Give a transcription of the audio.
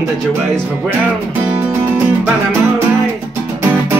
That your eyes were brown, but I'm alright.